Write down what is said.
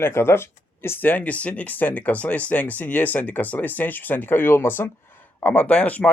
Kadar isteyen gitsin X sendikasına, isteyen gitsin Y sendikasına, isteyen hiçbir sendika üye olmasın. Ama dayanışma.